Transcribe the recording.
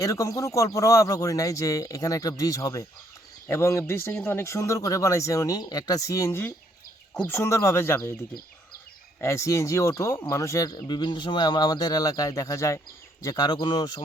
এরকম কোনো কল্পনাও আমরা করি নাই যে এখানে একটা ব্রিজ হবে। এবং ব্রিজটা কিন্তু অনেক সুন্দর করে বানাইছে উনি। একটা সিএনজি খুব সুন্দরভাবে যাবে এদিকে, সিএনজি অটো। মানুষের বিভিন্ন সময় আমাদের এলাকায় দেখা যায় যে কারো কোনো।